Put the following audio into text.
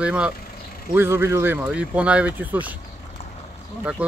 Da ima, u izobilju da ima i po najveći suši. Tako.